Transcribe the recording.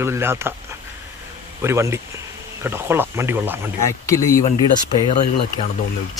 ഇല്ലാത്ത ഒരു വണ്ടി കേട്ടോ. കൊള്ളാം വണ്ടി, കൊള്ളാം വണ്ടി. ആക്ച്വലി ഈ വണ്ടിയുടെ സ്പെയറുകളൊക്കെയാണെന്ന് തോന്നുന്നു.